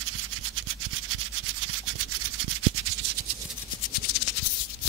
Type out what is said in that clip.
(no speech)